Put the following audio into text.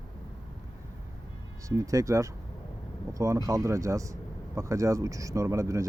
Şimdi tekrar o kovanı kaldıracağız. Bakacağız uçuş normale dönecek.